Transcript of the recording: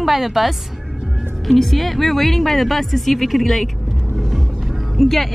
By the bus. Can you see it? We were waiting by the bus to see if we could like get